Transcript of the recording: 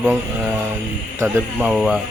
এবং তাদের মা বাবা।